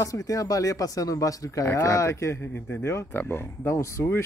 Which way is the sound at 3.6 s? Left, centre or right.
Left.